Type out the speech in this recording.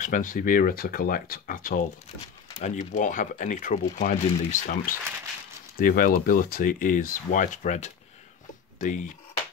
Expensive era to collect at all, and you won't have any trouble finding these stamps. The availability is widespread. The